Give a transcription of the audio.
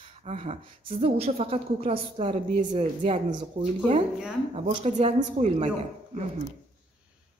Aha, sizda o'sha faqat ko'krak sutlari bezi diagnozi qo'yilgan. Qo'yilgan. Boshqa diagnoz qo'yilmagan. Yo'q.